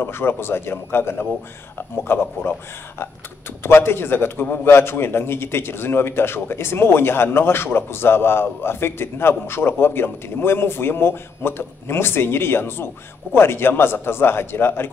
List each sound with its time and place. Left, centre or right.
0.0 s a man's voice: left
3.6 s a man's voice: left